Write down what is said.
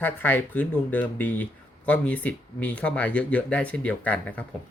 ถ้าใครพื้นดวงเดิมดี ก็มีสิทธิ์มีเข้ามาเยอะๆได้เช่นเดียวกันนะครับผม